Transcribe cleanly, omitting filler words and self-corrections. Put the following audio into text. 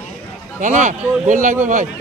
না না, গোল লাগবে ভাই।